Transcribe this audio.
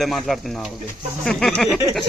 మాట్లాడుతున్నావు.